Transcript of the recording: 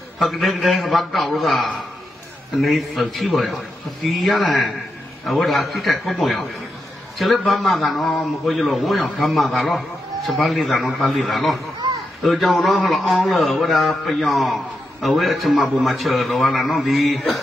ဟကဒဲကဒဲ ဟဘၪတီၪလိၬသၭ အနံၪ့ 30 ဘီယီၩ ဟသ့ၪယၫလဲၪ အဝ့ၫဒၪ ထံၩထဲၩ့ခိၪမိၪယီၩ ဆၧလၧဘၪမၩသၭနီၪ မူခိၪယလီၩဝီၩယီၩ ဘၪမၩသၭလီၫ. ဆၧဘၪလ့ၩသၭနီၪ ဘၪလ့ၩသၭလီၫ. အကၠီၩနီၪ ဟလီၩအီၪလၧ အဝ့ၫဒၪပယီၩ အဝ့ၫအဆၧမၩဘူၪမၩဆၧလီၩဝၩလၧနီၪသံၪ